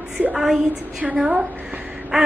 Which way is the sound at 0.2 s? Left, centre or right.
Right.